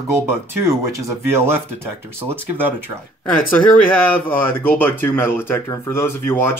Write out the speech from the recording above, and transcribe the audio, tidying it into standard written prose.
Goldbug 2, which is a VLF detector. So let's give that a try. All right, so here we have the Goldbug 2 metal detector. And for those of you watching,